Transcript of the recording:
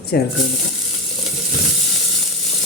ചേർത്ത് കൊടുക്കാം.